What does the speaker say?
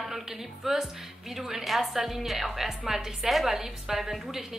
Und geliebt wirst, wie du in erster Linie auch erstmal dich selber liebst, weil wenn du dich nicht